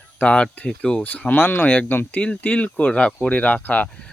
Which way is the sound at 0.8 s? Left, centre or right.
Centre.